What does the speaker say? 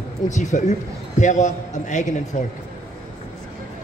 Und sie verübt Terror am eigenen Volk.